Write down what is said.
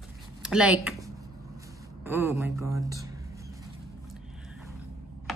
Like, oh my God.